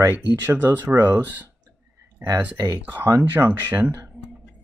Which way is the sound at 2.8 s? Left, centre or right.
Right.